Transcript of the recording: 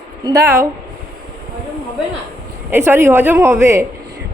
দাও। হজম হবে না। এই সরি, হজম হবে।